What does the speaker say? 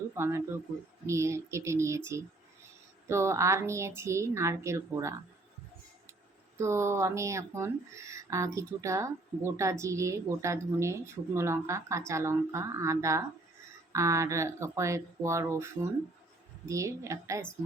Tomato নিয়ে কেটে নিয়েছি। তো আর নিয়েছি নারকেল কোড়া। তো আমি এখন কিছুটা গোটা জিরে, গোটা ধনে, শুকনো লঙ্কা, কাঁচা লঙ্কা, আদা আর কয়েক কোয়া রসুন দিয়ে একটা।